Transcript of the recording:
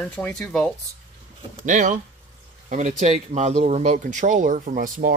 122 volts. Now, I'm going to take my little remote controller for my